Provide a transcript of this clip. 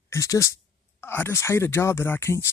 It's just, I just hate a job that I can't.